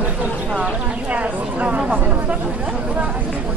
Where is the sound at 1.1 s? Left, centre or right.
Right.